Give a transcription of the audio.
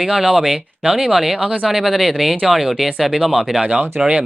ကလောက်ပါပဲ။နောက်နေ့မှလည်းအားကစားနဲ့ပတ်သက်တဲ့သတင်းအကြောင်းတွေကိုတင်ဆက်ပေးတော့မှာဖြစ်တာကြောင့်ကျွန်တော်တို့ရဲ့